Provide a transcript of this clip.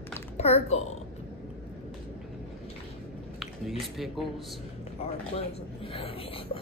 Purple. These pickles are buzzing.